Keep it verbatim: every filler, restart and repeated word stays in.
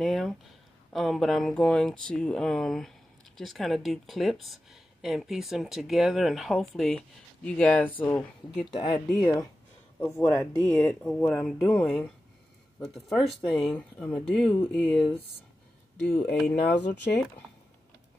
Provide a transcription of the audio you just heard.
Now, um, but I'm going to um, just kind of do clips and piece them together, and hopefully you guys will get the idea of what I did or what I'm doing. But the first thing I'm gonna do is do a nozzle check.